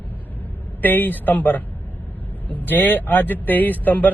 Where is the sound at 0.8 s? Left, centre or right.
Left.